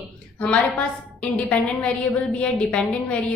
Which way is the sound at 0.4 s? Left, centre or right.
Centre.